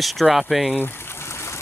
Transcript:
Dropping.